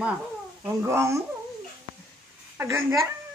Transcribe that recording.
Ma. Gong. Aganggang.